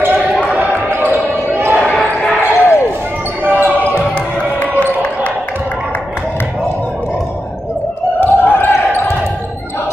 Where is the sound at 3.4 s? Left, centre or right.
Right.